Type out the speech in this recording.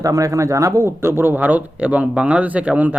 আমরা এখানে জানাবো উত্তর পূর্ব ভারত এবং বাংলাদেশে কেমন।